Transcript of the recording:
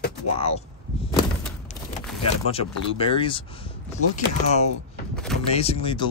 Wow. We got a bunch of blueberries. Look at how amazingly